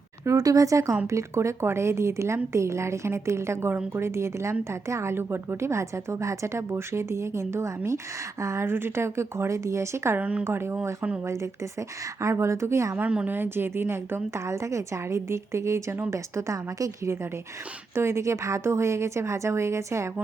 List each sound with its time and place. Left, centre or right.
0.3 s a woman's voice: right
10.2 s a woman's voice: right
10.4 s a woman's voice: right
11.3 s a woman's voice: right
13.0 s a woman's voice: right
13.3 s a woman's voice: right
17.9 s a woman's voice: right